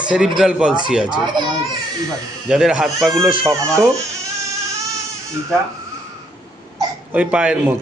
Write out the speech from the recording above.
Cerebral পলসি আছে, যাদের হাত পাগুলো শক্ত, ওই পায়ের মতো।